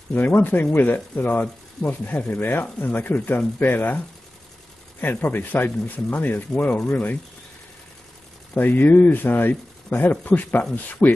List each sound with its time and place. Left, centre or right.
0.1 s speech: left
5.0 s speech: left
8.5 s speech: left